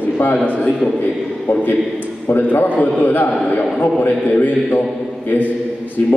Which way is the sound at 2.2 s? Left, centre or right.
Left.